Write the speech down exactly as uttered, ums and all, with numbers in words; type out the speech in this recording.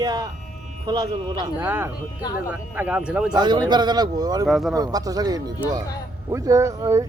খোলা চলবো না। না, আগে আনছিলাম ওই বেড়াতে লাগবো। বেড়াতে লাগবো। বাতাস লাগে এমনি ধোয়া। ওই যে ওই।